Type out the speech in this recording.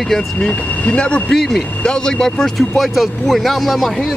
Against me. He never beat me. That was like my first two fights. I was boring. Now I'm letting my hands.